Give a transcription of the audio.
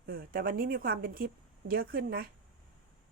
แต่วันนี้มีความเป็นทิพย์เยอะขึ้นนะ